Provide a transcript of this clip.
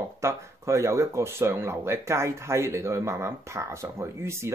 得佢係有一個上流嘅階梯嚟到去慢慢爬上去，於是。